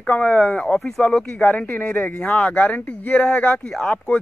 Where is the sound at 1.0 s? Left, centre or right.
Left.